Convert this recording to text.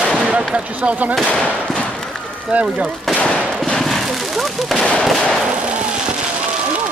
You don't catch yourselves on it. There we go.